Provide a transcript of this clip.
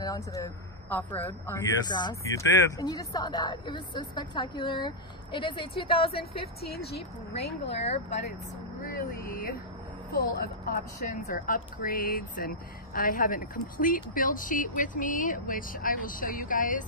Onto the off-road, onto the grass. You did. And you just saw that. It was so spectacular. It is a 2015 Jeep Wrangler, but it's really full of options or upgrades. And I have a complete build sheet with me, which I will show you guys.